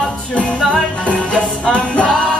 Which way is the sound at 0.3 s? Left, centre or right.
Left.